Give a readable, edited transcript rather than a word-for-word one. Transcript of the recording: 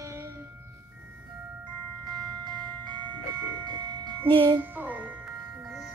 Yeah.